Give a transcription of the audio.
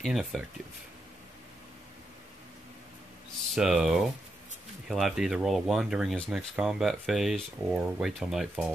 Ineffective. So he'll have to either roll a 1 during his next combat phase or wait till nightfall.